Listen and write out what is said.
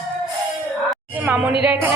মামনিরা এখানে।